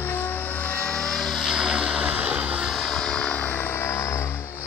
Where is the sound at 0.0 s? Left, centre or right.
Left; by 2.7 s centre.